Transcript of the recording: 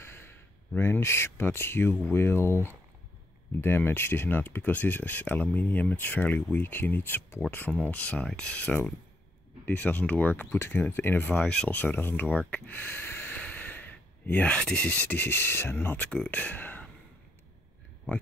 Wrench, but you will damage this nut because this is aluminium, it's fairly weak, you need support from all sides. So this doesn't work, putting it in a vise also doesn't work. Yeah, this is not good. Why